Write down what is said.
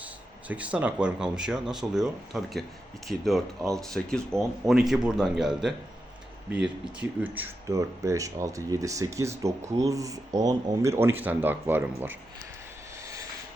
8 tane akvaryum kalmış ya. Nasıl oluyor? Tabii ki 2, 4, 6, 8, 10, 12 buradan geldi. 1, 2, 3, 4, 5, 6, 7, 8, 9, 10, 11, 12 tane de akvaryum var.